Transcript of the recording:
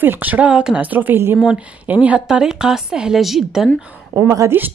فيه القشرة، كنعصروا فيه الليمون. يعني هاد الطريقة سهلة جدا وما غاديش.